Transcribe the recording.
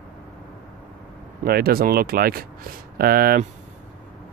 No, it doesn't look like.